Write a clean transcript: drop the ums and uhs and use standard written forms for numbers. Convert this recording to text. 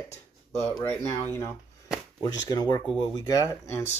But right now, you know, we're just gonna work with what we got and